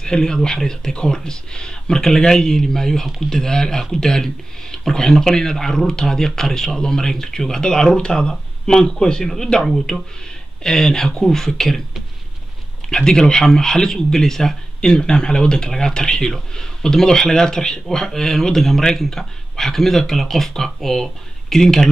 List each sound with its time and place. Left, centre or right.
0.0 s speech: centre
12.9 s speech: centre